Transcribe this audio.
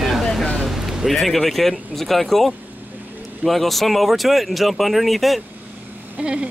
What do you think of it, kid? Is it kind of cool? You want to go swim over to it and jump underneath it?